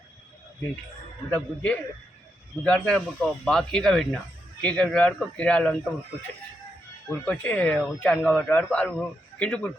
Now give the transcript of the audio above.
దీనికి అంతా గుద్ది గుద్దాడితే బాగా కీక పెట్టిన. కీక పెట్టే వరకు కిరాలు అంతా ఉరికొచ్చేసి ఉరికొచ్చి వచ్చి అనగబట్టే వరకు వాళ్ళు కిందకు.